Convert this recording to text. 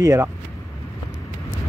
كبيرة.